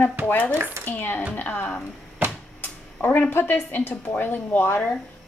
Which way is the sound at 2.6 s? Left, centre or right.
Left.